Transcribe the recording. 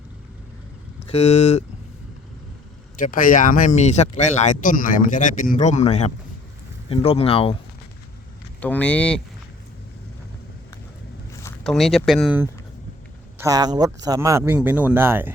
คือ จะพยายามให้มีสักหลาย ๆ ต้นหน่อย มันจะได้เป็นร่มหน่อยครับ เป็นร่มเงา ตรงนี้จะเป็นทางรถสามารถวิ่งไปนู่นได้